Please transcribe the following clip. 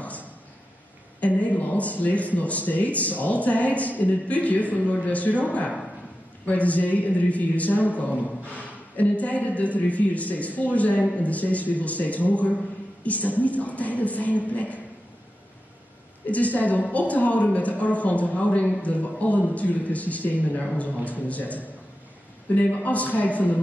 En Nederland ligt nog steeds, altijd, in het putje van Noordwest-Europa, waar de zee en de rivieren samenkomen. En in tijden dat de rivieren steeds voller zijn en de zeespiegel steeds hoger, is dat niet altijd een fijne plek. Het is tijd om op te houden met de arrogante houding dat we alle natuurlijke systemen naar onze hand kunnen zetten. We nemen afscheid van de